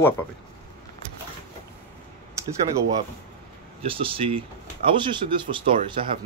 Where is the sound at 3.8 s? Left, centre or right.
Right.